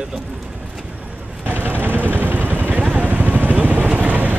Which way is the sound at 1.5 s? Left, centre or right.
Right.